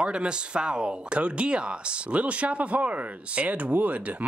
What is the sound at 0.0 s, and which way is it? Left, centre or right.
Speech, right.